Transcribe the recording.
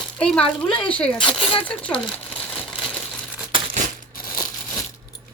এই মালগুলো এসে গেছে, ঠিক আছে? চলো।